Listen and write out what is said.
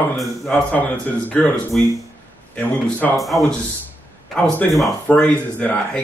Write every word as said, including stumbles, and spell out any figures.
To, I was talking to this girl this week, and we was talking. I was just, I was thinking about phrases that I hate.